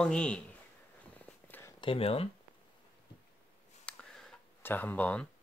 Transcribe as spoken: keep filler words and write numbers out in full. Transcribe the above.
이 되면, 자, 한번.